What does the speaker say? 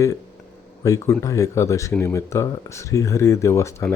ವೈಕುಂಠ ಏಕಾದಶಿ ನಿಮಿತ್ತ ಶ್ರೀಹರಿ ದೇವಸ್ಥಾನ.